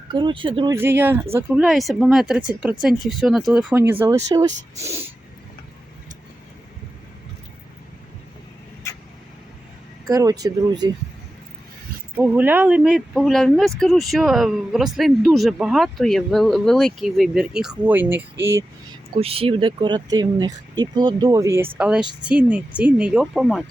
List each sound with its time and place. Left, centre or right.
0.1 s speech: centre
10.1 s speech: centre
12.1 s speech: centre
19.1 s speech: right; by 23.6 s centre